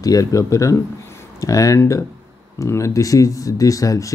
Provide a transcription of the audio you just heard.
Trp operon, and this helps